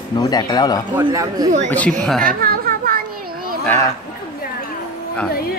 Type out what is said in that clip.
หนูแดกไปแล้วเหรอ หมดแล้วเลย ไปชิบหาย พ่อพ่อพ่อนี่นี่ นะฮะ เหลืออยู่